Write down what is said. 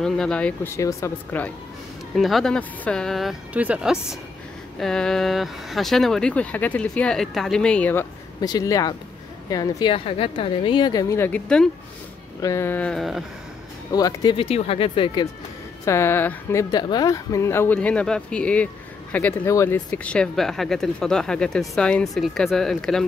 لنا like و share و subscribe. النهارده أنا في Toys R Us عشان اوريكم الحاجات اللي فيها التعليمية بقى، مش اللعب، يعني فيها حاجات تعليمية جميلة جدا و activity وحاجات زي كده. فنبدا بقى من أول هنا بقى، في إيه؟ حاجات اللي هو الاستكشاف بقى، حاجات الفضاء، حاجات ال science، الكذا الكلام.